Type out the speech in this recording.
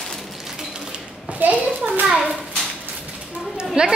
Deze is van mij. Lekker.